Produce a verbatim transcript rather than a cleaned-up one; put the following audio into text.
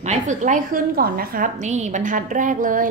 ไม้ฝึกไล่ขึ้นก่อนนะครับ นี่บรรทัดแรกเลย